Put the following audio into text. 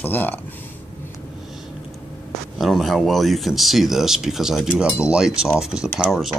Of that. I don't know how well you can see this because I do have the lights off because the power's